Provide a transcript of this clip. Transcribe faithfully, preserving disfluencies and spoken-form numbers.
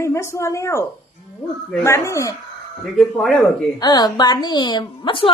มาซัวแล้ว บาดนี้ เดี๋ยวพอแล้วบ่จี เออบาดนี้มาซัว